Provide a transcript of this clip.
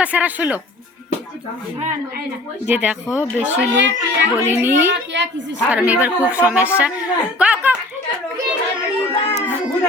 সারা 16। যে দেখো বেশি লোক বলিনি, কারণ এবার খুব সমস্যা।